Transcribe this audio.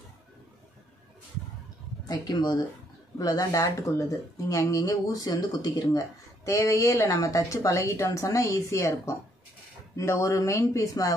தைக்கும்போது இவ்வளோதான் டாட்டுக்குள்ளது. நீங்கள் அங்கங்கே ஊசி வந்து குத்திக்கிறங்க, தேவையே இல்லை. நம்ம தச்சு பழகிட்டோம்னு சொன்னால் ஈஸியாக இருக்கும். இந்த ஒரு மெயின் பீஸ்.